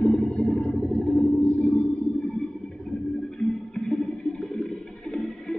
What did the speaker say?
(no speech)